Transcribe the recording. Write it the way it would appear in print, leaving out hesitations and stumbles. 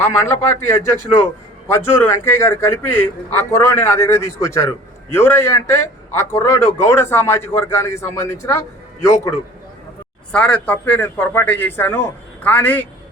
మా మండల పార్టీ అధ్యక్షులు పజ్జూరు వెంకయ్య గారు కలిపి ఆ కుర్రోడిని నా దగ్గర తీసుకొచ్చారు. ఎవరయ్యా అంటే ఆ కుర్రోడు గౌడ సామాజిక వర్గానికి సంబంధించిన యువకుడు. సార్ అది తప్పే, నేను పొరపాటే చేశాను, కానీ